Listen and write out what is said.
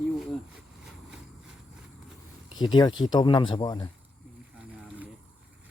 อยู่ เออ ขี้เดียวขี้ต้มนำซะบ่นั่น คางามเด้